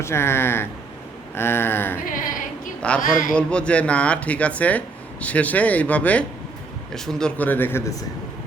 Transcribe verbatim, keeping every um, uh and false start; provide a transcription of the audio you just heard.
হ্যাঁ হ্যাঁ, তারপরে বলবো যে না ঠিক আছে, শেষে এইভাবে সুন্দর করে রেখে দিয়েছে।